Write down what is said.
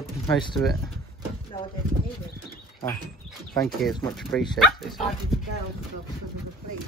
Most of it. No, I didn't need it. Oh, thank you, it's much appreciated. I did the girls' club because of the police.